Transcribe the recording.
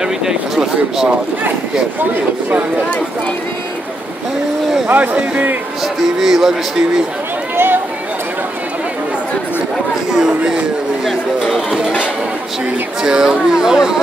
That's my favorite song. Hi, Stevie. Stevie, love you, Stevie. You really love me, won't you tell me?